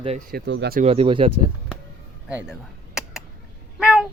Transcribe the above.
সে তো গাছে গোড়াতে বসে আছে। এই দেখো।